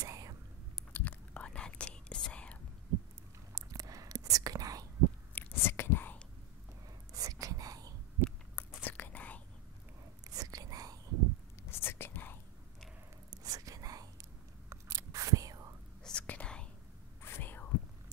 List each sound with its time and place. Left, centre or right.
0.0 s whispering: right
0.9 s whispering: centre
3.5 s whispering: right
5.3 s whispering: left
7.1 s whispering: right
8.5 s whispering: left
10.2 s whispering: right
11.7 s whispering: left
13.3 s a sound: right
16.0 s whispering: centre
17.2 s whispering: left